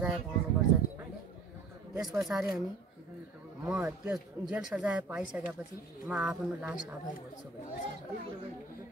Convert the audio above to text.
सजाय पाउनुपर्छ तिमीले। त्यस पछाडि अनि म त्यो जेल सजाय पाइसकेपछि म आफ्नो लास आफै खोज्छु भनेको छ।